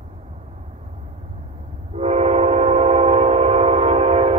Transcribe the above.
(no speech)